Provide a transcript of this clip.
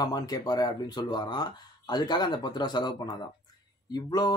ஆமான்னு கேட்பாரு அப்படின்னு சொல்லுவாராம். அதுக்காக அந்த 10 ரூபா செலவு பண்ணாதான். இவ்வளோ.